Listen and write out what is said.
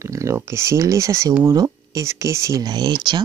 Lo que sí les aseguro es que si la echan,